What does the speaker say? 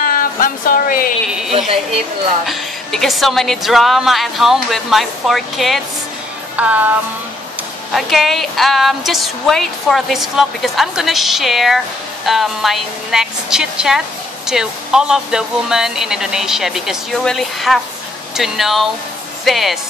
I'm sorry. But I eat a lot. Because so many drama at home with my four kids. Okay, just wait for this vlog because I'm gonna share my next chit chat to all of the women in Indonesia because you really have to know this.